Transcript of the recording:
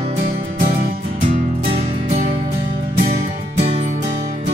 (no speech)